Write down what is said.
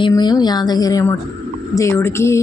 మేము యాదగిరి దేవుడికి.